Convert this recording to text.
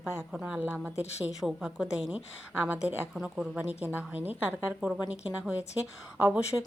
এখনও আল্লাহ আমাদের সেই সৌভাগ্য দেয়নি, আমাদের এখনও কোরবানি কেনা হয়নি। কার কার কোরবানি কেনা হয়েছে অবশ্যই।